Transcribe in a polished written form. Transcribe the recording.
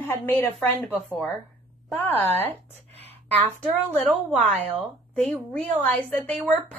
Had made a friend before, but after a little while, they realized that they were